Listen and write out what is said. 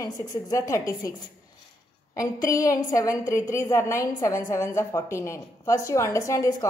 And 6 6 are 36. And 3 and 7, 3 3s are 9, 7 7s are 49. First you understand this.